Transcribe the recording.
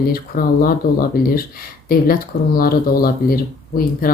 Kurallar da olabilir, devlet kurumları da olabilir. Bu.